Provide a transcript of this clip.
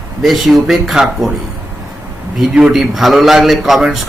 বেশি উপেক্ষা করি। ভিডিওটি ভালো লাগলে কমেন্টস।